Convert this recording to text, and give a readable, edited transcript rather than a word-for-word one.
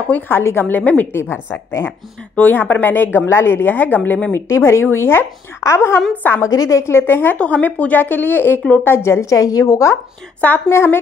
कोई खाली गमले में मिट्टी भर सकते हैं। तो यहाँ पर मैंने एक गमला ले लिया है, गमले में मिट्टी भरी हुई है। अब हम सामग्री देख लेते हैं। तो हमें पूजा के लिए एक लोटा जल चाहिए होगा, साथ में हमें